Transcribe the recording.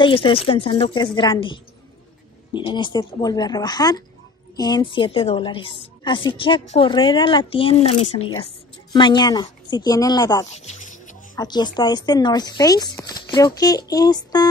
Y ustedes pensando que es grande. Miren, este volvió a rebajar en $7. Así que a correr a la tienda, mis amigas. Mañana, si tienen la edad. Aquí está este North Face. Creo que esta